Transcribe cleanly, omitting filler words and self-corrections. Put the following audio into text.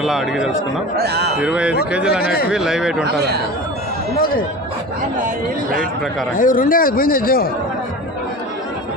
అలా అడిగి తెలుసుకుందాం. 25 కేజీలు అనేటివి లైవ్ వెయిట్ ఉంటుందండి వెయిట్ ప్రకారం. రెండే పోయింది.